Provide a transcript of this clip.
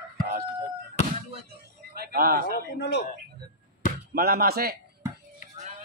Ah. Malamase.